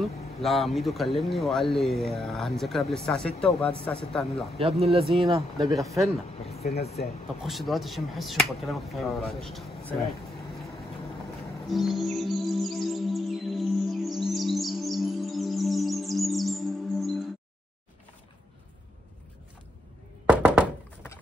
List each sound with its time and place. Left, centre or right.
0.0 s speech: centre
4.6 s speech: centre
5.0 s speech: centre
5.3 s speech: centre
6.8 s speech: left
7.4 s speech: centre
11.6 s music: centre
20.2 s thunk: centre